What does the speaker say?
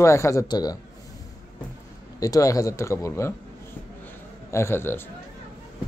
1000 টাকা, এটাও 1000 টাকা পড়বে, 1000।